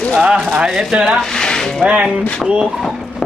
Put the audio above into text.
เอสเจอแล้วแม่งกู